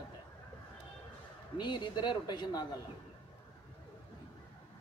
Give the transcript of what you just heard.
ನೀರಿದ್ದರೆ rotation ಆಗಲ್ಲ.